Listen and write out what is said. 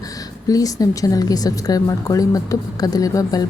Please ನಮ್ಮ ಚಾನಲ್ಗೆ subscribe ಮಾಡ್ಕೊಳ್ಳಿ ಮತ್ತು ಪಕ್ಕದಲ್ಲಿರುವ ಬೆಲ್.